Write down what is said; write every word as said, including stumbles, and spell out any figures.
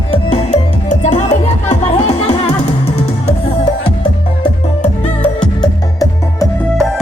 จะพาไปเที่ยวต่างประเทศนะคะ